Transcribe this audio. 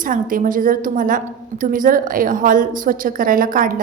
सांगते. म्हणजे जर तुम्ही जर हॉल स्वच्छ करायला काढला.